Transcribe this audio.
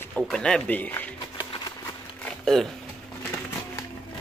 Open that bitch. Ugh.